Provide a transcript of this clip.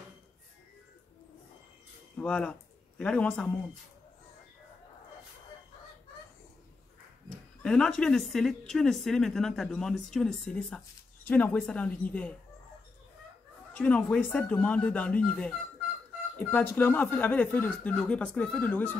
Voilà. Regardez comment ça monte. Maintenant, tu viens de sceller maintenant ta demande. Si tu viens de sceller ça, tu viens d'envoyer ça dans l'univers. Tu viens d'envoyer cette demande dans l'univers. Et particulièrement avec les feuilles de laurier, parce que les feuilles de laurier sont